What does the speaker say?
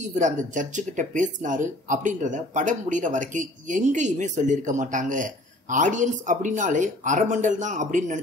இவர் அந்த ஜட்ஜு கிட்ட பேசினாரு அப்படின்றத படம் முடிகிற வரைக்கும் எங்கேயுமே சொல்லியிருக்க மாட்டாங்க. ஆடியன்ஸ் அப்படின்னாலே அரமண்டல் தான் அப்படின்னு.